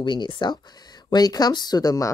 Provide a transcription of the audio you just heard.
Wing itself. When it comes to the